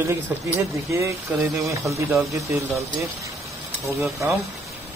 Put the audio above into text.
करेले की सब्जी है। देखिए करेले में हल्दी डाल के तेल डाल के हो गया काम।